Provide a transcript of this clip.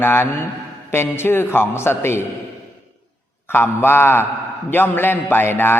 นั้นเป็นชื่อของสติ คำว่า ย่อมแล่นไปนั้น